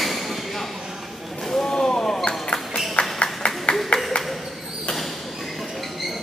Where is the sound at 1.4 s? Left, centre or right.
Centre.